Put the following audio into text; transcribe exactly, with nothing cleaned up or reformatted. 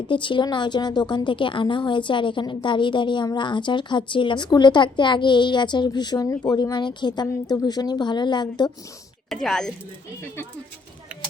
ছিল না, ওই জন্য দোকান থেকে আনা হয়েছে। আর এখানে দাঁড়িয়ে দাঁড়িয়ে আমরা আচার খাচ্ছিলাম। স্কুলে থাকতে আগে এই আচার ভীষণ পরিমাণে খেতাম, তো ভীষণই ভালো লাগতো। ঝাল।